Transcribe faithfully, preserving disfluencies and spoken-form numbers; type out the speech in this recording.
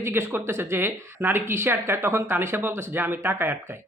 জিজ্ঞেস করতেছে যে নারী কিসে আটকায়, তখন তানিশা বলতেছে যে আমি টাকায় আটকাই।